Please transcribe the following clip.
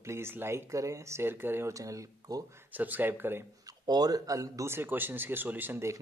Please like करें, share करें और चैनल को सब्सक्राइब करें। और दूसरे क्वेश्चंस के सॉल्यूशन देखने।